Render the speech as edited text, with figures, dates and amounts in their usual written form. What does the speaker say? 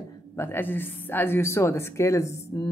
But as you saw, the scale is